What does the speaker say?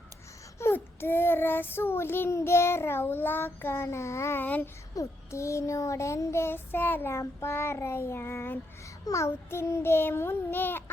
മുത്ത് റസൂലിന്റെ റൗള കാണാൻ, മുത്തിനോടെന്റെ സലാം പറയാൻ, മൗത്തിന്റെ മുന്നേ.